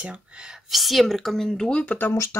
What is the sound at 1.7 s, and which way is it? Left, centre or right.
Speech, left.